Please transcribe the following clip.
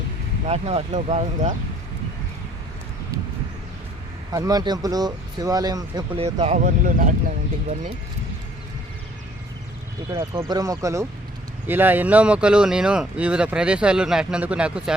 నాటిన వాటిలో భాగంగా హనుమాన్ టెంపుల్, శివాలయం టెంపుల్ యొక్క ఆవరణలో నాటినానండి ఇవన్నీ. ఇక్కడ కొబ్బరి మొక్కలు, ఇలా ఎన్నో మొక్కలు నేను వివిధ ప్రదేశాల్లో నాటినందుకు నాకు చాలా.